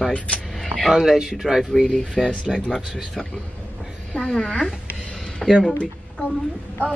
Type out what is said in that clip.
Unless you drive really fast like Max Verstappen. Mama. Ja, Moppie. Kom.